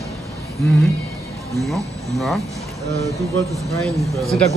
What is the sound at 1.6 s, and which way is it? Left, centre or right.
Speech, centre.